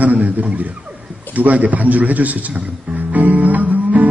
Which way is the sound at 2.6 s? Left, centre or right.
Right.